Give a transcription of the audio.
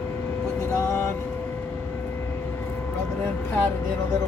Putting it on, rub it in, pat it in a little.